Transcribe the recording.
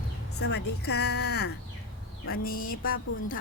สวัสดีค่ะ วันนี้ป้าพูนท